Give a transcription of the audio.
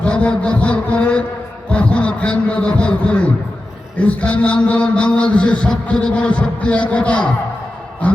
জবরদখল করে, কখনো কেন্দ্র দখল করে। ইসলামী আন্দোলন বাংলাদেশের সবচেয়ে বড় শক্তি একতা।